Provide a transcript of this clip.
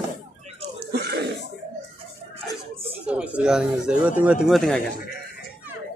Ko'rib turganingizdek, o'ting, o'ting, o'ting aka.